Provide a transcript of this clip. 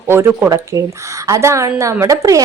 ഒരു കുടക്കീഴിൽ. അതാണ് നമ്മുടെ പ്രിയ.